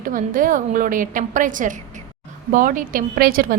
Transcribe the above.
வந்து உங்களுடைய temperature, body temperature.